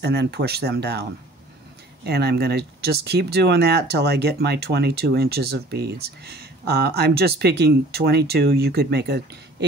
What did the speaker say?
and then push them down. And I'm going to just keep doing that till I get my 22 inches of beads. I'm just picking 22. You could make a